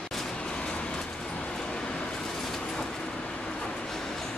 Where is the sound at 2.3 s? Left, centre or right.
Centre.